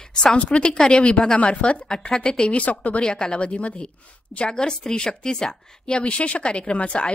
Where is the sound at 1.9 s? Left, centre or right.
Centre.